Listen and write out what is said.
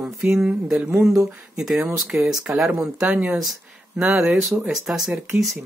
Confín del mundo, ni tenemos que escalar montañas, nada de eso, está cerquísima.